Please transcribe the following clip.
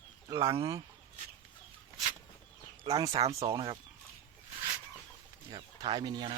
หลัง 32นะครับ นี่ครับท้ายมิเนียนะ